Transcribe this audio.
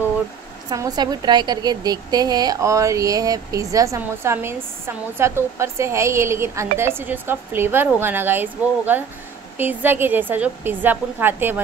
तो समोसा भी ट्राई करके देखते हैं। और ये है पिज़्ज़ा समोसा, मीन्स समोसा तो ऊपर से है ये, लेकिन अंदर से जो इसका फ्लेवर होगा ना गाइस, वो होगा पिज़्ज़ा के जैसा, जो पिज़्ज़ा अपन खाते हैं।